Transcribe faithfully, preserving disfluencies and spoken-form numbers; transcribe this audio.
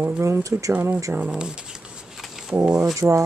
Room to journal, journal, or draw.